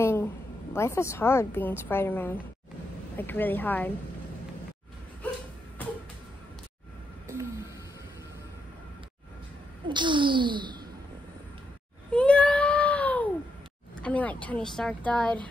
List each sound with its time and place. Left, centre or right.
0.0 s a sound: centre
0.7 s a woman's voice: centre
9.8 s speech: centre
12.1 s baby cry: centre
13.9 s a woman's voice: centre